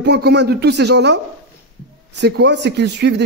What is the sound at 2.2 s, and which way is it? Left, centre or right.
A man's voice, right.